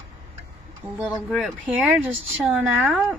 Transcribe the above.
A little group here just chilling out.